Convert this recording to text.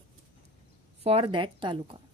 For that taluka.